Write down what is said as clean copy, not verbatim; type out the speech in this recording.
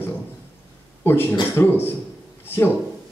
Очень расстроился, сел.